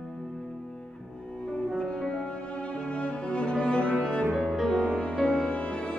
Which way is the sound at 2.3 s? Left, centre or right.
Left.